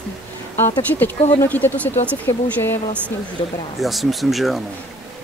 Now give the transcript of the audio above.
A takže teďko hodnotíte tu situaci v Chebu, že je vlastně už dobrá? Já si myslím, že ano.